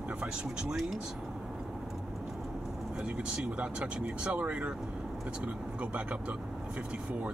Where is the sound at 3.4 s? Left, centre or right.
Right.